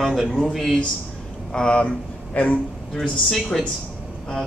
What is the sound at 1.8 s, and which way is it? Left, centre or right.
Speech, left.